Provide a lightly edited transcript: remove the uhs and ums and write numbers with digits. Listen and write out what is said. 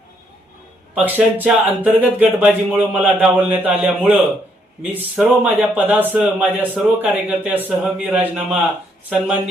पक्षांच्या अंतर्गत गटबाजीमुळे मला डावलण्यात आल्यामुळं मी सर्व माझ्या पदासह, माझ्या सर्व कार्यकर्त्यासह मी राजीनामा सन्माननीय.